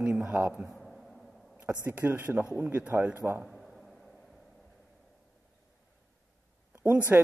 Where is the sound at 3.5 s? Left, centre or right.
Centre.